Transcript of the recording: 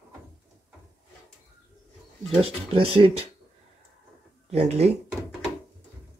Just press it gently.